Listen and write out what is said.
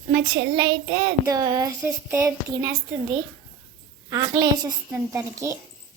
మా చెల్లి అయితే దోశ ఇస్తే తినేస్తుంది, ఆకలి వేసేస్తుంది తనకి.